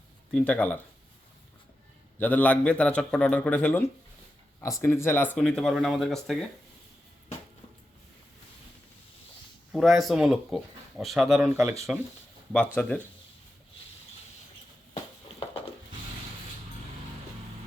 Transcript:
তিনটা কালার। যাদের লাগবে তারা চটপট অর্ডার করে ফেলুন। আজকে নিতে চাইলে আজকেও নিতে পারবেন আমাদের কাছ থেকে। পুরায় সমলক্ষ অসাধারণ কালেকশন বাচ্চাদের।